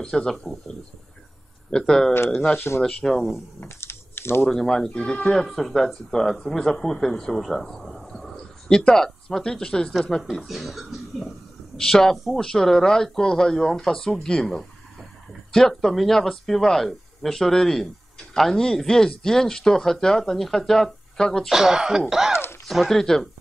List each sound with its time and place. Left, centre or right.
0.0 s speech: centre
1.7 s speech: centre
2.7 s speech: centre
3.6 s typing: left
4.5 s speech: centre
5.3 s speech: centre
8.1 s a sound: centre
8.6 s speech: centre
10.3 s a sound: centre
11.8 s speech: centre
14.2 s a sound: centre
15.7 s speech: centre
21.5 s speech: centre
22.7 s speech: centre